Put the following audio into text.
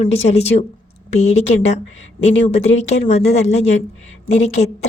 ചലിച്ചു. പേടിക്കണ്ട, നിന്നെ ഉപദ്രവിക്കാൻ വന്നതല്ല ഞാൻ. നിനക്ക് എത്ര